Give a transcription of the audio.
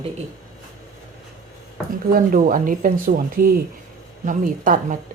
ได้อีก เพื่อนๆดูอันนี้เป็นส่วนที่ น้ำหมีตัดมา